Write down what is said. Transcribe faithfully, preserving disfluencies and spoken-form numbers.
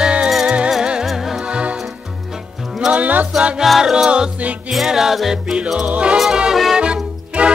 No los agarro siquiera de pilón.